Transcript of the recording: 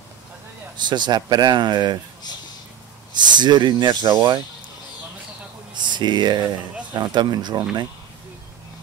Ça prend 6h30 à recevoir. Ça entame une journée.